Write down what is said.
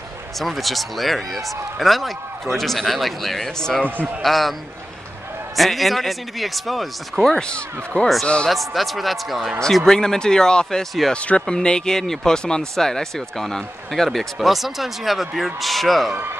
Some of it's just hilarious. And I like gorgeous and I like hilarious. So some of these artists need to be exposed. Of course, of course. So that's where that's going. So you bring them into your office, you strip them naked, and you post them on the site. I see what's going on. They got to be exposed. Well, sometimes you have a beard show.